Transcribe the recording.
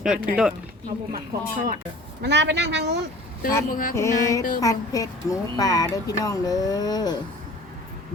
โดดกินโดด เขาบ่มักของทอด มานาไปนั่งทางนู้น เติมบ่คะคุณนายเติม ผัดเผ็ดหมูป่าเด้อพี่น้องเด้อ